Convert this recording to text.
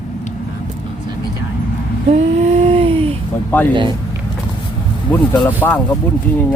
ครับใช้ไม่จ่าย เฮ้ย ไปบุญแต่ละป้างก็บุญที่ให